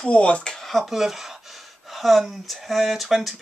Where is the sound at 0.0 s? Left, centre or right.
Left.